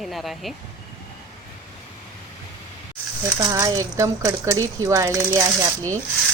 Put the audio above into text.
घेणार आहे. हे पहा, एकदम कडकडीत ही वाळलेली आहे आपली.